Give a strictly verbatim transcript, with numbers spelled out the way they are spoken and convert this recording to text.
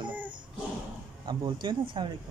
आप बोलते हो ना अस्सलाम वालेकुम।